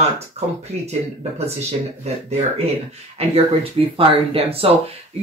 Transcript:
Completing the position that they're in, and you're going to be firing them. So.